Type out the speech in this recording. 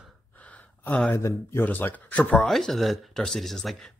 And then Yoda's like, surprise? And then Darth Sidious is like,